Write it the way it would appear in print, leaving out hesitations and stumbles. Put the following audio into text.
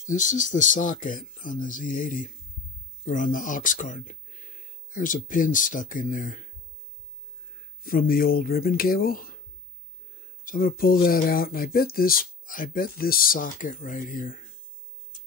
This is the socket on the Z80, or on the aux card. There's a pin stuck in there from the old ribbon cable. So I'm going to pull that out, and I bet this socket right here.